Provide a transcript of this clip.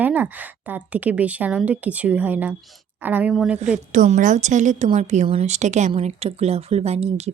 না, তার থেকে বেশি আনন্দ কিছুই হয় না। আর আমি মনে করি তোমরাও চাইলে তোমার প্রিয় মানুষটাকে এমন একটা গোলাপ ফুল বানিয়ে গিফট।